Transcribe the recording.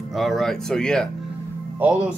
All right, so yeah, all those